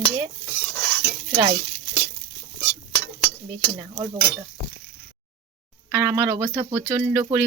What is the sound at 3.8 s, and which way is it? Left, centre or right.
Speech, centre.